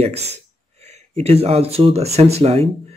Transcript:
It is also the sense line.